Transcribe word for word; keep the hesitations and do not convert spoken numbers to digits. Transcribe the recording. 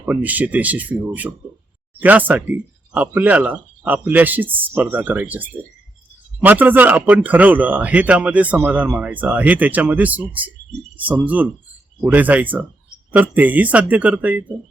आपण निश्चित यशस्वी होऊ शकतो. त्यासाठी आपल्याला आपल्याशीच स्पर्धा करायची असते. मात्र जर आपण ठरवलं आहे त्यामध्ये समाधान मानायचं आहे, त्याच्यामध्ये सुख समजून पुढे जायचं, तर तेही साध्य करता येतं.